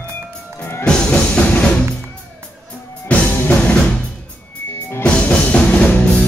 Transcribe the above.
(no speech)